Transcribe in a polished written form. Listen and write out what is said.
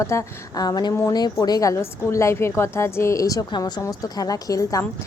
কথা মানে মনে পড়ে গেল স্কুল লাইফের কথা, যে এইসব সমস্ত খেলা খেলতাম।